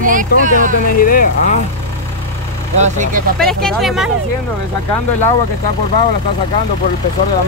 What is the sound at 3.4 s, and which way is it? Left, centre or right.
Speech, centre.